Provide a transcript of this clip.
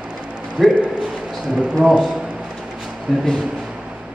Grip, step across, step in.